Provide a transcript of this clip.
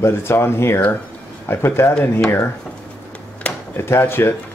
But it's on here. I put that in here, attach it.